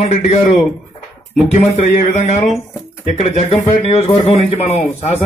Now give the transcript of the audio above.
రెడ్డి గారు ముఖ్యమంత్రి అయ్యే విధంగాను ఇక్కడ జగ్గంపేట నియోజకవర్గం నుంచి మనం శాసన